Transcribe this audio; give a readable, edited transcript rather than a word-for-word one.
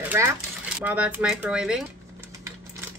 It wrapped while that's microwaving.